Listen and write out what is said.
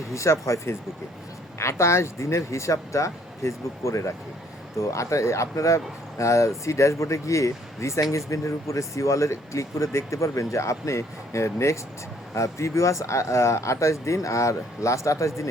হিসাব হয় ফেসবুকে, 28 দিনের হিসাবটা ফেসবুক করে রাখে। তো আপনারা সি ড্যাশবোর্ডে গিয়ে রিচ এঙ্গেজমেন্টের উপরে সি ওয়ালের ক্লিক করে দেখতে পারবেন যে আপনি নেক্সট প্রিভিয়াস 28 দিন আর লাস্ট 28 দিনে।